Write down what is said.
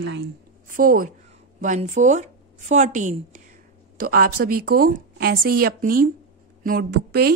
Line 4 1 4 14। तो आप सभी को ऐसे ही अपनी नोटबुक पे।